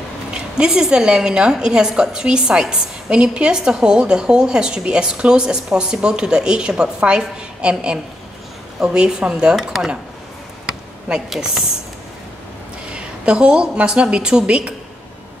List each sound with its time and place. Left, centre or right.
0.6 s a woman's voice: centre
9.6 s a woman's voice: centre
11.2 s a woman's voice: centre
12.8 s a woman's voice: right